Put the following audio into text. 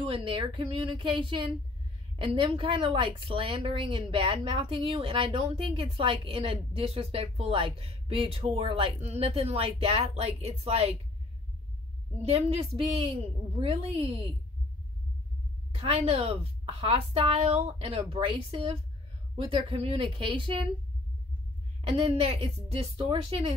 And their communication and them kind of like slandering and bad mouthing you. And I don't think it's like in a disrespectful, like bitch, whore, like nothing like that. Like it's like them just being really kind of hostile and abrasive with their communication. And then there it's distortion.